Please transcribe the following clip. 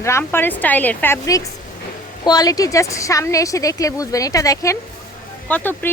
Romper স্টাইলের fabrics quality just সামনে এসে দেখলে বুঝবেন। এটা দেখেন কত।